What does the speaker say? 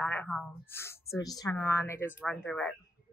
At home. So we just turn it on, they just run through it.